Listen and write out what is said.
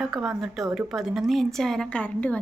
ഒക്കെ വന്നിട്ടോ ഒരു 11:05 കറണ്ട്.